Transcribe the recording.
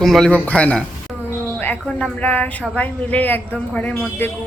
Lollipop খায় না। তো এখন আমরা সবাই মিলে একদম ঘরের মধ্যে।